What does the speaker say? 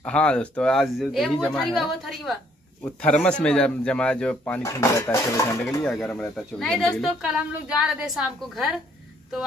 हाँ दोस्तों, आज जो दही जमा है वो थरमस में जमा, जो पानी ठंडा रहता है 24 घंटे के लिए और गर्म रहता है 24 घंटे के लिए। नहीं दोस्तों, कल हम लोग जा रहे थे शाम को घर, तो।